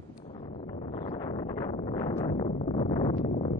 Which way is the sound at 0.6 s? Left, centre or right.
Left.